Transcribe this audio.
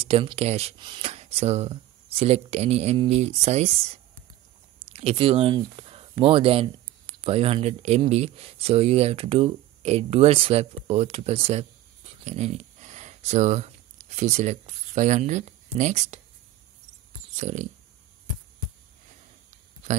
System cache. So select any MB size. If you want more than 500 MB, so you have to do a dual swap or triple swap. You can any. So if you select 500, next, sorry,